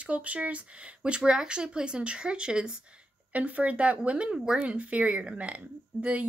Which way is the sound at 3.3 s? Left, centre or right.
Right.